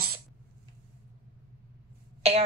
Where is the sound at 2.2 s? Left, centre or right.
Right.